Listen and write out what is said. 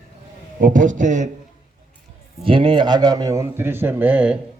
উপস্থিত যিনি আগামী 29শে মে।